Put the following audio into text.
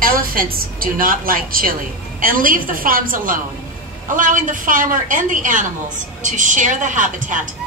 Elephants do not like chili and leave the farms alone, allowing the farmer and the animals to share the habitat.